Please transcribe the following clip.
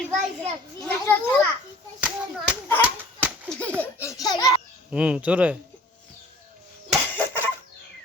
জোরে।